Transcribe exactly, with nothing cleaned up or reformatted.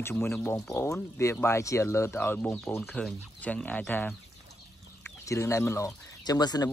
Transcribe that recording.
ជាមួយនឹងបងប្អូនវាបែរជា alert ទៅឲ្យបងប្អូនឃើញអញ្ចឹងអាចថាជារឿងដែលមិនល្អអញ្ចឹងបើសិន។